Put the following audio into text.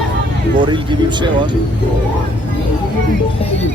Goril gibi bir şey var.